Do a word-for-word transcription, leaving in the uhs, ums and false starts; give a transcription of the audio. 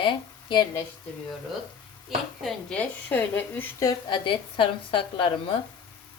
Yerleştiriyoruz. İlk önce şöyle üç dört adet sarımsaklarımı.